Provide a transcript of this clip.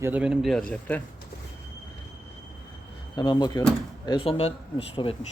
Ya da benim diğer cepte. Hemen bakıyorum. En son ben mi stop etmişim?